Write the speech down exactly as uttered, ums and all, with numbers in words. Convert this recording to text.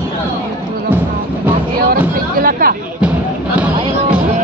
Ahora se la acá.